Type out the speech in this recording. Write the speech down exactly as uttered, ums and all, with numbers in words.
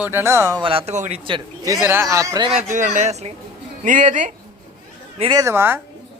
ఒకటను వాళ్ళ అత్తకు ఒకటి ఇచ్చాడు. చూసారా ఆ ప్రేమ చూడండి అసలు. నీదేది నీదేదమ్మా?